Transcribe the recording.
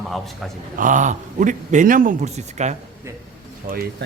9시까지입니다. 아, 우리 메뉴 한번 볼 수 있을까요? 네. 저희 일단.